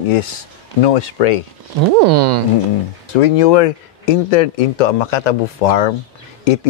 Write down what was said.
Is no spray. So when you were entered into a Macatabo farm, it